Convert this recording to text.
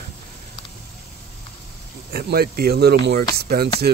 It might be a little more expensive.